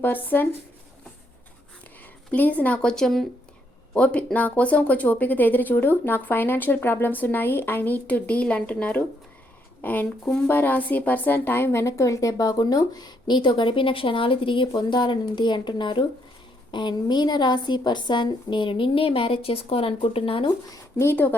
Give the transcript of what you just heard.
Person, please నా కోసం కొంచెం ఓపికతో ఎదురు చూడు, నాకు ఫైనాన్షియల్ ప్రాబ్లమ్స్ ఉన్నాయి, I need to deal అంటున్నారు. అండ్ కుంభరాశి పర్సన్, టైం వెనక్కి వెళ్తే బాగుండు, నీతో గడిపిన క్షణాలు తిరిగి పొందాలనుంది అంటున్నారు. అండ్ మీనరాశి పర్సన్, నేను నిన్నే మ్యారేజ్ చేసుకోవాలనుకుంటున్నాను, నీతో.